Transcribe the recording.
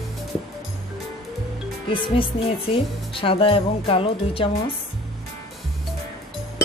কিশমিশ নিয়েছি সাদা এবং কালো 2 চামচ।